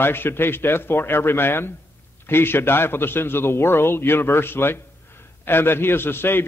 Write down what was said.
Christ should taste death for every man. He should die for the sins of the world universally, and that he is the Savior.